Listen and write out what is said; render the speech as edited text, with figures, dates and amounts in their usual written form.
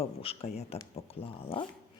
Вушка я так поклала.